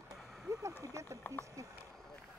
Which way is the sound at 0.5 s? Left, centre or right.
Right.